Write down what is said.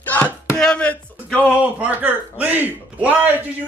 God damn it! Go home, Parker. Leave! Why did you